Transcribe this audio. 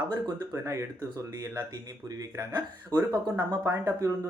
அவருக்கு வந்து இப்போ என்ன எடுத்து சொல்லி எல்லாத்தையுமே புரிய வைக்கிறாங்க. ஒரு பக்கம் நம்ம point of view வந்து.